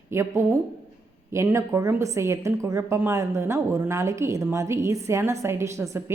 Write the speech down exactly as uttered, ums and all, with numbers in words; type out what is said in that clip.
எப்போவும் என்ன குழம்பு செய்யறதுன்னு குழப்பமாக இருந்ததுன்னா ஒரு நாளைக்கு இது மாதிரி ஈஸியான side dish recipe.